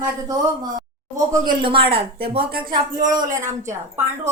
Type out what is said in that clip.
आता तो बोको गेलो माडात, त्या बोक्याक शाप लोळवले ना आमच्या पांढरो.